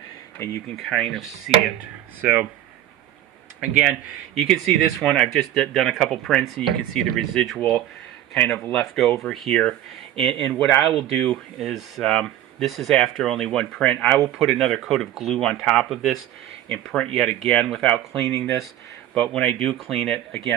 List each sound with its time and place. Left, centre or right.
0.4 s speech: left
0.7 s speech: centre
3.6 s speech: centre
5.0 s speech: centre
8.7 s speech: centre
16.8 s speech: centre
17.1 s speech: centre